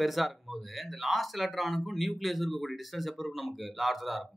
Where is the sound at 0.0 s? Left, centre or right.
Centre.